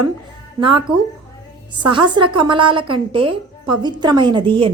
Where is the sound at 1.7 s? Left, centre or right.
Centre.